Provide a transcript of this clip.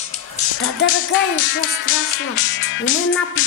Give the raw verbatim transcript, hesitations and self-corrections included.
Да, дорогая, ничего страшного. Мы на.